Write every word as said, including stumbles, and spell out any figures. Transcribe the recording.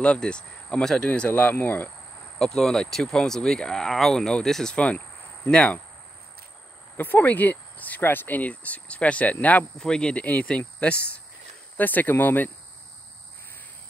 Love this. I'm gonna start doing this a lot more. Uploading like two poems a week. I, I don't know. This is fun. Now, before we get scratch any scratch that. Now, before we get into anything, let's let's take a moment.